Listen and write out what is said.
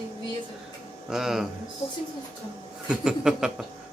위에서 이렇게 아. 복싱 선수처럼.